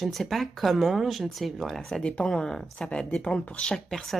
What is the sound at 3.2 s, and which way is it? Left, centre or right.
Speech, centre.